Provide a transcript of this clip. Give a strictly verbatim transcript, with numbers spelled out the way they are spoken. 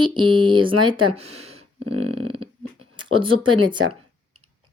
І, знаєте, м, от зупиниться.